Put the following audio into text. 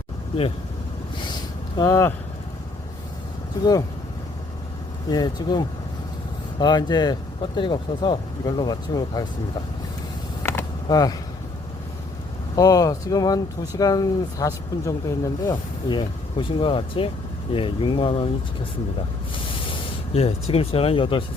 예. 아, 지금, 예, 지금, 이제 배터리가 없어서 이걸로 마치고 가겠습니다. 지금 한 2시간 40분 정도 했는데요. 예, 보신 것과 같이, 예, 6만원이 찍혔습니다. 예, 지금 시간은 8시.